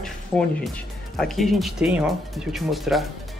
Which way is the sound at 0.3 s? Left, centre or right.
Centre.